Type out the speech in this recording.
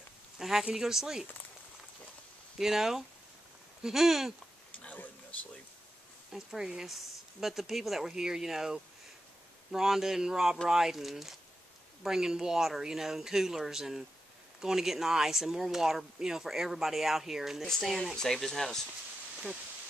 Now, how can you go to sleep? You know? I wasn't gonna sleep. That's pretty. Yes. But the people that were here, you know, Rhonda and Rob Ryden, bringing water, you know, and coolers and going to get ice and more water, you know, for everybody out here. And the Stanek saved his house.